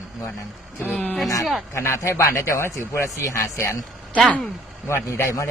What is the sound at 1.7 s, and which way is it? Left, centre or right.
A man's voice, left.